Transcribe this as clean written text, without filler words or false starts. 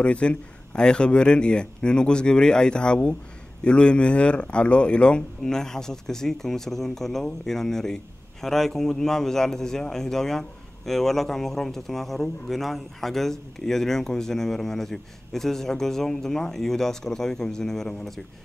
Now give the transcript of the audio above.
ኦሪትን ኣየኽብርን እየ፣ ንንጉስ ግብሪ ኣይትሃቡ ኢሉ ይምህር ኣሎ ኢሎም ናይ ሓሶት ክሲ ክምስርቱ እንከለዉ ኢና ንርኢ። ሕራይ፣ ከምኡ ድማ በዛ ዕለት እዚኣ ኣይሁዳውያን ዋላ እኳ ምኽሮም እንተተማኸሩ ግና ሓገዝ የድልዮም ከም ዝነበረ ማለት እዩ። እቲ ዝሕገዞም ድማ ይሁዳ ኣስቆሮታዊ ከም ዝነበረ ማለት እዩ።